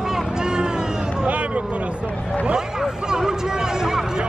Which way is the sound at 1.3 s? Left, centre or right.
Right.